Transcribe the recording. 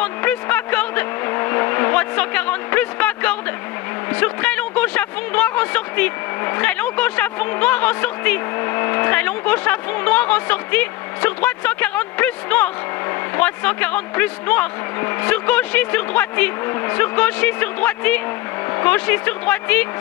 Plus pas corde. Droite 140 plus pas corde. Sur très long gauche à fond noir en sortie. Très long gauche à fond noir en sortie. Très long gauche à fond noir en sortie. Sur droite 140 plus noir. Droite 140 plus noir. Sur gauchy sur droiti. Sur gauchy sur droiti. Gauchy sur droiti.